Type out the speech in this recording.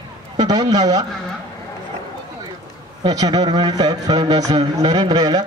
2 धावा या चेंडूवर मिळत आहेत फलंदाज नरेंद्र याला.